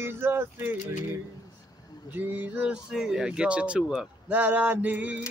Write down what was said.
Jesus is. Jesus is. Yeah, get your two up. That I need.